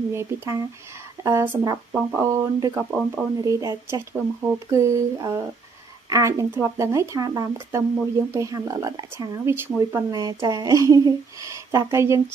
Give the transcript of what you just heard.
និយាយពីថាសម្រាប់បងប្អូនឬក៏បងប្អូននារីដែលចេះធ្វើម្ហូបគឺអាចនឹងធ្លាប់ដឹងហើយថាដើមខ្ទឹមមួយយើងពេលហាន់ល្អិតៗដាក់ឆាវាឈ្ងុយប៉ុណ្ណាចា។ ចាក៏យើង។